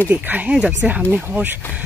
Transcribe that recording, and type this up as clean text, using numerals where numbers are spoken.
देखा है जब से हमने होश।